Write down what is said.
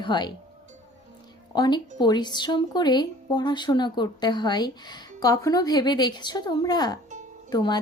হয়, অনেক পরিশ্রম করে পড়াশোনা করতে হয়। কখনো ভেবে দেখেছো তোমরা? তোমাদের?